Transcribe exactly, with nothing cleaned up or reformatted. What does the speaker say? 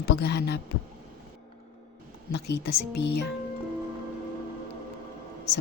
Paghahanap, nakita si Pia. Sa